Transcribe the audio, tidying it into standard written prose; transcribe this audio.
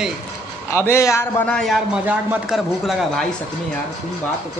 अबे यार बना यार, मजाक मत कर, भूख लगा भाई सच में यार, तुम बात तो।